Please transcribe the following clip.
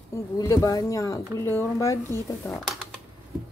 Gula banyak. Gula orang bagi tahu tak?